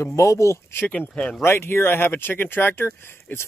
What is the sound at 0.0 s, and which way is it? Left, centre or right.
Speech, left.